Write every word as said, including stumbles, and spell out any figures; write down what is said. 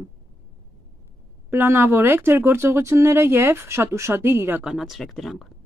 Պլանավորեք ձեր գործողությունները և շատ ուշադիր իրականացրեք դրանք։